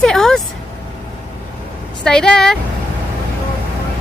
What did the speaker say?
It, Oz? Stay there.